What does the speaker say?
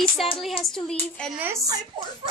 He sadly has to leave. And this.